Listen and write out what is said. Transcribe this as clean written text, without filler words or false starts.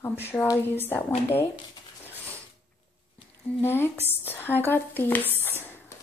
I'm sure I'll use that one day. Next, I got these.